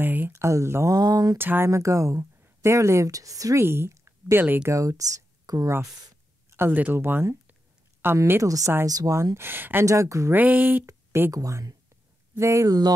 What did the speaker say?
A long time ago, there lived three billy goats gruff, a little one, a middle-sized one, and a great big one. They